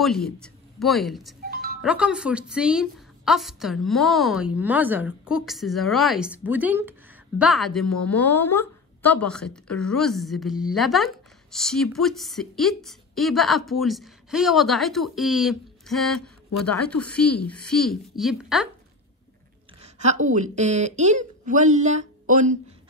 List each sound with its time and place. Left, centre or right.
0.0 s a woman's voice: centre
19.8 s a woman's voice: right